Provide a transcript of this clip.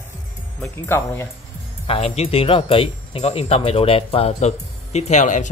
Mới kiến công luôn nha. Hàng em chiếu tiền rất là kỹ nên có yên tâm về độ đẹp. Và được tiếp theo là em.